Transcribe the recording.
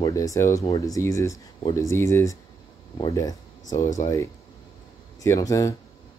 More dead cells, more diseases, more diseases, more death. So it's like, see what I'm saying?